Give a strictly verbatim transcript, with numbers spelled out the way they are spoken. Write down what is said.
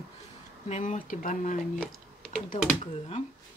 Mai multe banane adăugăm.